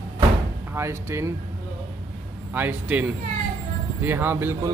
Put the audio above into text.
Einstein, Einstein, जी हाँ बिल्कुल।